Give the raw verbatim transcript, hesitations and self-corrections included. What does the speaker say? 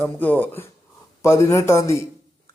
നമുക്ക് പതിനെട്ടാം തീയതി.